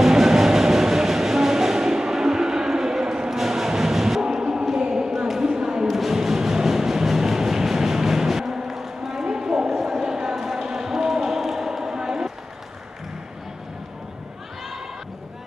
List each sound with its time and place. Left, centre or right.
0.0 s train: centre
5.3 s a sound: centre
5.9 s music: centre
9.7 s basketball bounce: centre